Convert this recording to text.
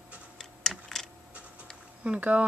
I'm going to go